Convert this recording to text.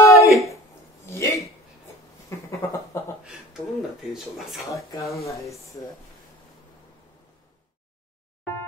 イ。イエイ。どんなテンションなんですか。わかんないっす。